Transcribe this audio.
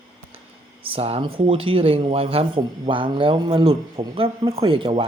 3 คู่ที่เล็งไว้ครับผมวางแล้วมันหลุดผมก็ไม่ค่อยอยากจะวาง